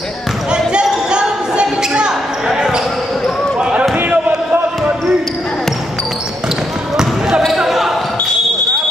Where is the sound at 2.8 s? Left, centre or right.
Centre.